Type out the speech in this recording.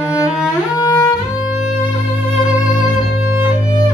(no speech)